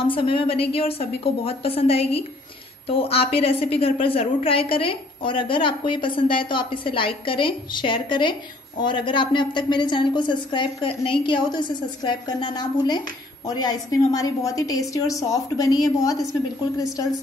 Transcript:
कम समय में बनेगी और सभी को बहुत पसंद आएगी। तो आप ये रेसिपी घर पर ज़रूर ट्राई करें और अगर आपको ये पसंद आए तो आप इसे लाइक करें, शेयर करें और अगर आपने अब तक मेरे चैनल को सब्सक्राइब नहीं किया हो तो इसे सब्सक्राइब करना ना भूलें। और ये आइसक्रीम हमारी बहुत ही टेस्टी और सॉफ्ट बनी है, बहुत, इसमें बिल्कुल क्रिस्टल्स।